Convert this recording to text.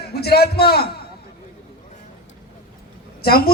ગુજરાતમાં જાંબુ.